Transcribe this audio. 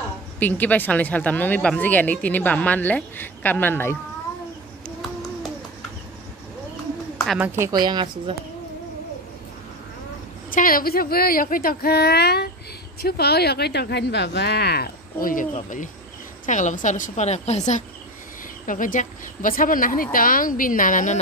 Pinky bai salnwi saltam nungwi bamjak yani tini bam manle kanman nai. Ama khe koyang asukjak. Chakla bwsa bo yokoi tongkha. Chupa o yokoi tongkha ni baba. Ole baba le. Chakla bwsa ro supara yokojak. Yokojak. Bo sabo nahani tong bini nana no.